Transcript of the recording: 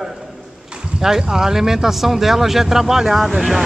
A alimentação dela já é trabalhada já.